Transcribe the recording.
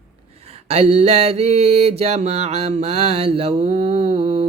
আল্লাযী জামাআ মালাউ।